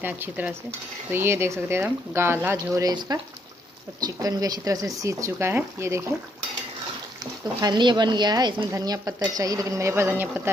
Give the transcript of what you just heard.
अच्छी तरह से। तो ये देख सकते हैं एकदम गाढ़ा झोर है इसका, और चिकन भी अच्छी तरह से सीज चुका है, ये देखिए। तो फाइनली ये बन गया है। इसमें धनिया पत्ता चाहिए, लेकिन मेरे पास धनिया पत्ता।